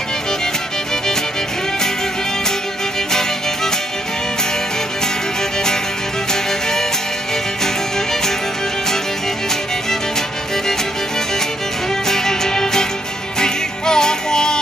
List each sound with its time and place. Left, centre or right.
3.1 s music: centre
6.3 s music: centre
12.1 s music: centre